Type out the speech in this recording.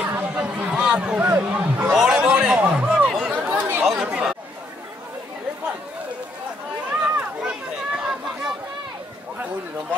Boleh, boleh.